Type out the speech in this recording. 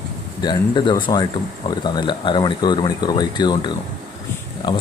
2 ദിവസമായിട്ടും അവർ തന്നില്ല. അരമണിക്കൂർ ഒരു മണിക്കൂർ വെയിറ്റ് ചെയ്തുകൊണ്ടിരുന്നു.